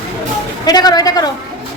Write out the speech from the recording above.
এটা করো, এটা করো।